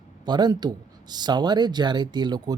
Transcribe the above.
પરંતુ સવારે જ્યારે તે લોકો